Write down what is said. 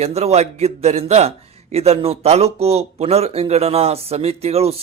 ಕೇಂದ್ರವಾಗಿದ್ದರಿಂದ ಇದನ್ನು ತಾಲೂಕು ಪುನರ್ವಿಂಗಡಣಾ ಸಮಿತಿಗಳು.